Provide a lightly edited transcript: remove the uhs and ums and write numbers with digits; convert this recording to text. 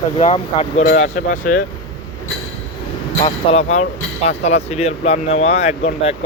চট্টগ্রাম কাঠগড়ের আশেপাশে পাঁচতলা serial plan নেওয়া 1 ঘন্টা 1।